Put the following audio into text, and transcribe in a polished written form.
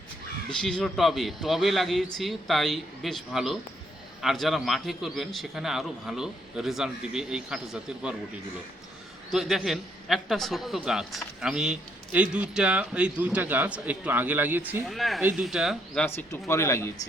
বিশেষ টবে টবে লাগিয়েছি, তাই বেশ ভালো। আর যারা মাঠে করবেন সেখানে আরও ভালো রেজাল্ট দিবে এই খাটো জাতের বরবটিগুলো। তো দেখেন একটা ছোট্ট গাছ, আমি এই দুইটা গাছ একটু আগে লাগিয়েছি, এই দুইটা গাছ একটু পরে লাগিয়েছি।